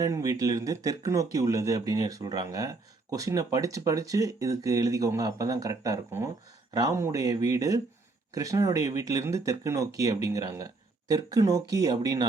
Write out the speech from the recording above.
வீட்டிலிருந்து தெற்கு நோக்கி உள்ளது அப்படின்னு சொல்கிறாங்க. கொஸ்டினை படித்து படித்து இதுக்கு எழுதிக்கோங்க, அப்போ தான் கரெக்டாக இருக்கும். ராமுடைய வீடு கிருஷ்ணனுடைய வீட்டிலிருந்து தெற்கு நோக்கி அப்படிங்கிறாங்க. தெற்கு நோக்கி அப்படின்னா.